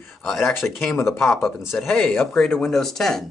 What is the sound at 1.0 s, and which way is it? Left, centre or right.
Speech, left.